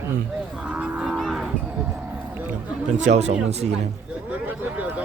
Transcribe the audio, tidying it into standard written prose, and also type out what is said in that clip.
เพิ่นสิเอา 24,000 นะครับ